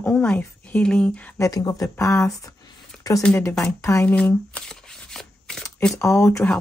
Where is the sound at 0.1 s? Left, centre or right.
Centre.